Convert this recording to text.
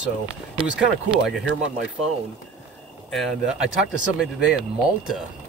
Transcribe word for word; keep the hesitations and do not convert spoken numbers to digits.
So it was kinda cool. I could hear them on my phone. And, uh, I talked to somebody today in Malta.